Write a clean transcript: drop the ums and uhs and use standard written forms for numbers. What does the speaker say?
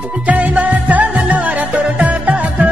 Chaibasa मनवारा तोर टाटा।